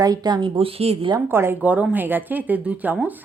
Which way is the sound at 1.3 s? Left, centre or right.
Centre.